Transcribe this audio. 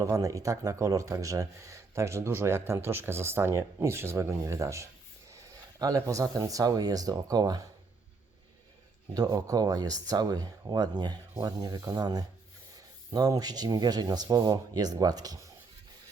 I tak na kolor, także dużo jak tam troszkę zostanie, nic się złego nie wydarzy. Ale poza tym cały jest dookoła. Dookoła jest cały ładnie, ładnie wykonany. No, musicie mi wierzyć na słowo, jest gładki.